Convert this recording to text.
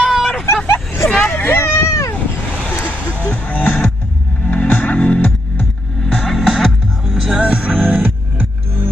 I'm just.